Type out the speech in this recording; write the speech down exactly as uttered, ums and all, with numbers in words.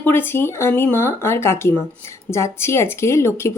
পড়েছি আমি, মা আর কাকিমা। যাচ্ছি আজকে লক্ষ্মী।